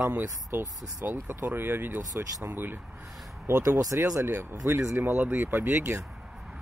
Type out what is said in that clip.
Самые толстые стволы, которые я видел в Сочи, там были. Вот его срезали, вылезли молодые побеги.